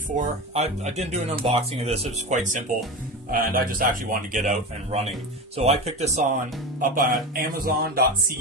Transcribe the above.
I didn't do an unboxing of this, it was quite simple, and I just actually wanted to get out and running. So I picked this on up at Amazon.ca.